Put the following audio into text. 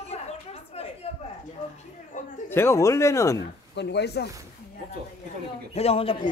제가 원래는 그 누가 있어? 없어. 회장 혼자.